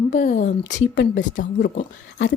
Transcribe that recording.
ரொம்ப cheap and பெஸ்ட்டாகவும் இருக்கும். அது.